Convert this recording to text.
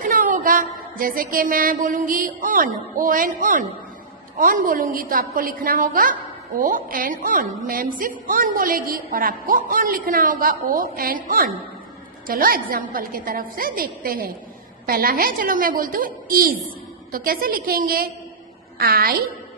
लिखना होगा। जैसे कि मैं बोलूंगी on, ON on, on बोलूंगी तो आपको लिखना होगा ON on. Ma'am सिर्फ ऑन बोलेगी और आपको ऑन लिखना होगा, ON on. चलो एग्जाम्पल के तरफ से देखते हैं। पहला है, चलो मैं बोलती हूँ इज, तो कैसे लिखेंगे? आई।